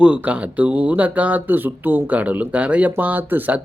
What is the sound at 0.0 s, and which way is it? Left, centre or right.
A man's voice, centre.